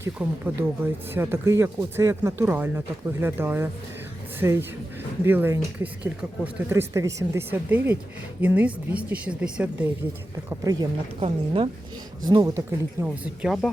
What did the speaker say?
Кому подобається. Такий, як оце, як натурально так виглядає. Цей біленький, скільки коштує? 389 і низ 269. Така приємна тканина. Знову таке літнього взуття.